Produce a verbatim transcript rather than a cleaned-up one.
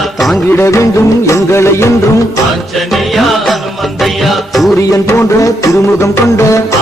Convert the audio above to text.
தாங்கிட வேண்டும் எங்களை என்றும் ஆஞ்சநேயா ஹனுமந்தையா. சூரியன் போன்ற திருமுகம் கொண்ட.